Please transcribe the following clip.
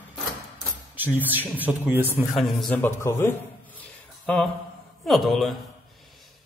Czyli w środku jest mechanizm zębatkowy, a na dole